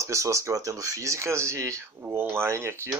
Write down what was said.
As pessoas que eu atendo físicas e o online aqui.